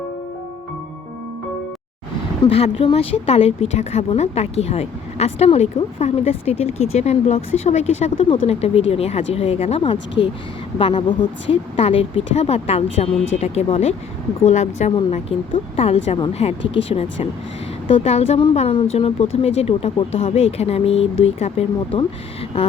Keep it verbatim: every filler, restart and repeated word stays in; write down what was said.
ভাদ্র মাসে তালের পিঠা খাবো না তা কি হয়? আসসালামু আলাইকুম, ফাহমিদাস little kitchen and ব্লগসে সবাইকে স্বাগত। নতুন একটা ভিডিও নিয়ে হাজির হয়ে গেলাম। আজকে বানাবো হচ্ছে তালের পিঠা বা তাল জামুন যেটাকে বলে, গোলাপ জামুন না কিন্তু তাল জামুন, হ্যাঁ ঠিকই শুনেছেন। তো তাল জামুন বানানোর জন্য প্রথমে যে ডোটা করতে হবে, এখানে আমি দুই কাপের মতন।